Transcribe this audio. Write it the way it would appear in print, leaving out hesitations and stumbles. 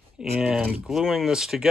And gluing this together.